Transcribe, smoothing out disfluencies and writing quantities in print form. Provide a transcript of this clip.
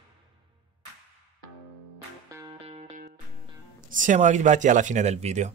Siamo arrivati alla fine del video.